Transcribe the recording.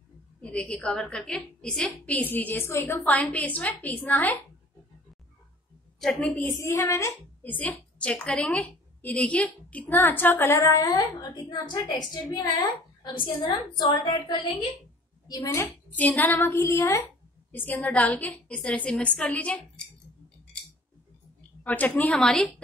ये देखिए, कवर करके इसे पीस लीजिए। इसको एकदम फाइन पेस्ट में पीसना है। चटनी पीस ली है मैंने, इसे चेक करेंगे। ये देखिए कितना अच्छा कलर आया है और कितना अच्छा टेक्सचर भी आया है। अब इसके अंदर हम सॉल्ट ऐड कर लेंगे। ये मैंने सेंधा नमक ही लिया है, इसके अंदर डाल के इस तरह से मिक्स कर लीजिए और चटनी हमारी।